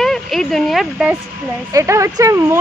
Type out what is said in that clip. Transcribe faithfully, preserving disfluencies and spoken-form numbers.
এই দুনিয়ার best place. এটা হচ্ছে।